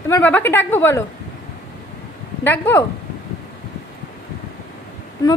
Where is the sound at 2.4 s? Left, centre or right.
Centre.